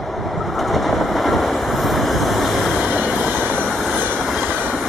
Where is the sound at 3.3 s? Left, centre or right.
Right.